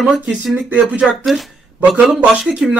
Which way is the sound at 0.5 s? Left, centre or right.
Centre.